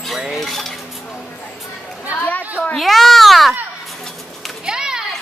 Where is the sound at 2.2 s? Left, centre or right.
Left.